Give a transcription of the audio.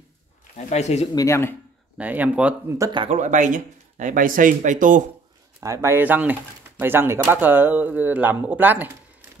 Đấy, bay xây dựng bên em này. Đấy, em có tất cả các loại bay nhé. Đấy, bay xây, bay tô. Đấy, bay răng này, bay răng để các bác làm ốp lát này.